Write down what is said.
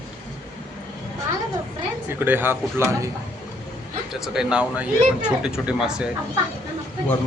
इकडे हा कुठला आहे, त्याचं काही नाव नाही आहे, पण छोटे छोटे मासे आहेत. वरून.